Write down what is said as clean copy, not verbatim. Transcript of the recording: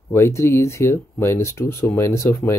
Y3 is here minus 2, so minus of minus.